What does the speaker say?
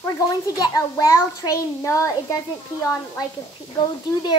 We're going to get a well-trained, no, it doesn't pee on, like, go do their.